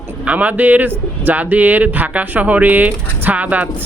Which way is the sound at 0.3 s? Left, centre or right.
Right.